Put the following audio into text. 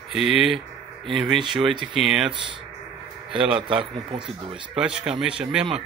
E em 28.500 ela tá com 1.2. Praticamente a mesma